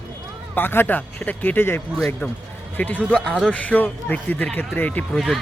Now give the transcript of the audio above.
পাখাটা সেটা কেটে যায় পুরো একদম। সেটি শুধু আদর্শ ব্যক্তিদের ক্ষেত্রে এটি প্রযোজ্য।